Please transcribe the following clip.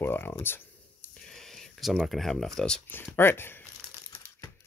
Foil Islands, because I'm not going to have enough of those. All right.